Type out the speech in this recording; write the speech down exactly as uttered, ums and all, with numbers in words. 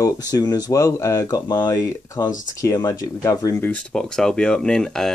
Up soon as well. Uh, got my Khans of Tarkir Magic the Gathering booster box I'll be opening. Uh,